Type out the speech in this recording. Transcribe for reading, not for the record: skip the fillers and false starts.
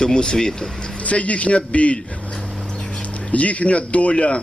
Всьому світу. Це їхня біль, їхня доля.